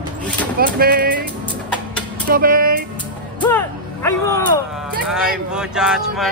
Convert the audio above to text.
First Bay. Chobei. Ayo. Aibo Judgment.